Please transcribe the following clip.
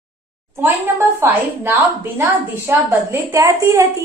Point number 5, नाव बिना दिशा बदले तैरती रहती।